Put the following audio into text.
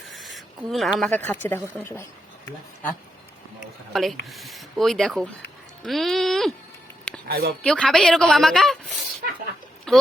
কোন আমাকে খাচ্ছে দেখো তোমরা সবাই। বলে ওই দেখো, কেউ খাবে এরকম আমাকা?